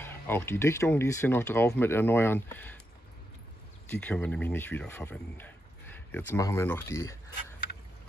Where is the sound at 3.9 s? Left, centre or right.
Centre.